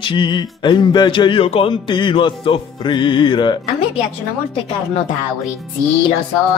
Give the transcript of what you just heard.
E invece io continuo a soffrire. A me piacciono molto i carnotauri. Sì, lo so,